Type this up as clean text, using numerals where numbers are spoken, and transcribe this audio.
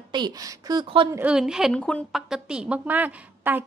ติ คือคนอื่นเห็นคุณปกติมากๆ แต่